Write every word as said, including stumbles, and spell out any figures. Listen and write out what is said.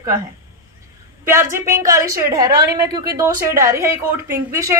का है, प्याजी पिंक वाली शेड है रानी में, क्योंकि दो शेड आ रही है, एक ओट पिंक भी शेड।